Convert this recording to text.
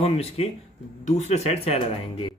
हम इसके दूसरे साइड सिलाई लगाएंगे।